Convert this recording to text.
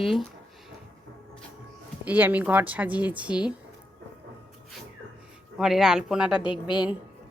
এই আমি ঘর সাজিয়েছি, ঘরের আলপনাটা দেখবেন।